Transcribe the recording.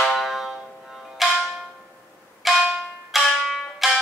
(no speech)